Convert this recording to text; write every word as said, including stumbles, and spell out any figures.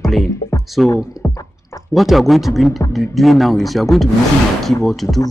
Playing. So what you are going to be doing now is you are going to be using your keyboard to do.